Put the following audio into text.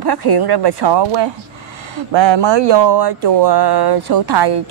Phát hiện ra bà sợ quá, bà mới vô chùa sư thầy.